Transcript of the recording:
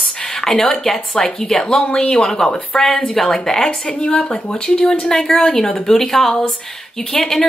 I know it gets like, you get lonely, you want to go out with friends, you got like the ex hitting you up, like, what you doing tonight, girl? You know, the booty calls. You can't